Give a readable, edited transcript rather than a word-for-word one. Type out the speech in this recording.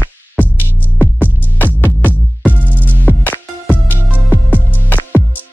(no speech)